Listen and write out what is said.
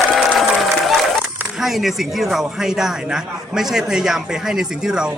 ให้ในสิ่งที่เราให้ได้นะ ไม่ใช่พยายามไปให้ในสิ่งที่เรา